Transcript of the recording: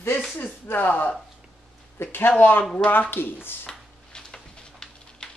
This is the Kellogg Rockies.